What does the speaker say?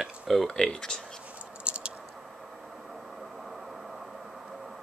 08.